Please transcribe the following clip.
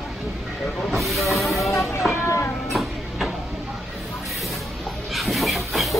잘 먹었습니다.